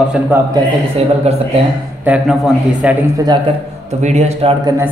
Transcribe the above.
Option को आप कैसे डिसेबल कर सकते हैं टेक्नो फ़ोन की सेटिंग्स पे जाकर। तो वीडियो स्टार्ट करने।